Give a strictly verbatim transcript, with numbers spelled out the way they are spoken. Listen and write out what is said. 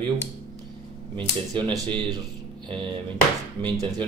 Review. Mi intención es ir, eh, mi, mi intención.